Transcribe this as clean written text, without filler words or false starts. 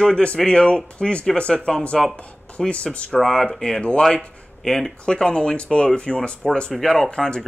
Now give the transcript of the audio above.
Enjoyed this video, please give us a thumbs up, please subscribe and like, and click on the links below if you want to support us. We've got all kinds of